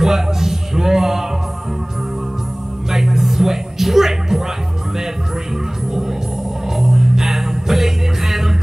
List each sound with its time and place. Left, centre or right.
0.0 s a sound: centre
2.9 s music: centre
6.8 s music: centre